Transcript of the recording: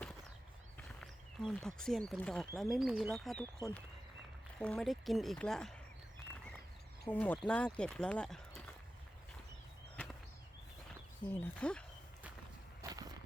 ต้นผักเสี้ยนเป็นดอกแล้วไม่มีแล้วค่ะทุกคน คงไม่ได้กินอีกแล้ว คงหมดหน้าเก็บแล้วแหละ นี่นะคะ